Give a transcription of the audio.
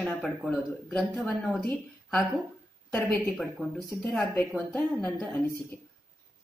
ಪಡ್ಕೊಳ್ಳೋದು, ಗ್ರಂಥವನ್ನು ಓದಿ ಹಾಗೂ ತರಬೇತಿ ಪಡ್ಕೊಂಡು ಸಿದ್ಧರಾಗಬೇಕು ಅಂತ ನಂದು ಅನಿಸಿಕೆ.